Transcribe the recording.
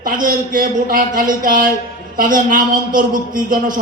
তাদেরকে ভোটার তালিকায় তাদের নাম অন্তর্ভুক্তির জন্য।